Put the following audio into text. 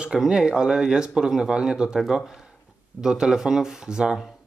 Troszkę mniej, ale jest porównywalnie do tego, do telefonów za